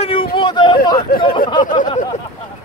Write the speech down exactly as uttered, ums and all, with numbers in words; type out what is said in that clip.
وبوضة يا محكمة.